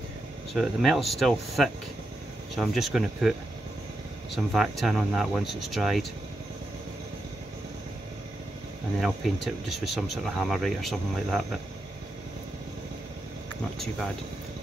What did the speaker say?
So the metal's still thick, so I'm just going to put some Vactan on that once it's dried, and then I'll paint it just with some sort of hammer right or something like that, but not too bad.